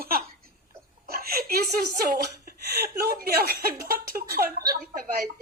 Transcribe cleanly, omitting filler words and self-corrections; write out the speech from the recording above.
อีซูซุ รูปเดียวกันหมดทุกคน สบาย